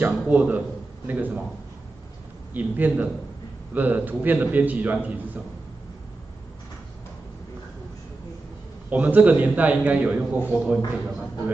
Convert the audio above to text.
讲过的那个什么影片的，不是图片的编辑软体是什么？我们这个年代应该有用过 Photo Impact 嘛，对不对？